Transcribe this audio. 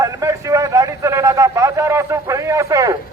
Helmet शिवाय गाडी चलयनाका, बाजार असो खंय असो.